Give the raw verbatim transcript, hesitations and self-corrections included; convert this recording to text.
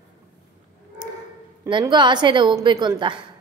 ನನಗೂ ಆಸೆ ಇದೆ ಹೋಗಬೇಕು ಅಂತ.